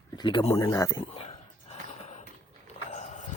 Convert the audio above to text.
Ligan muna natin.